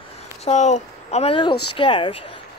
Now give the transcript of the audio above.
So I'm a little scared.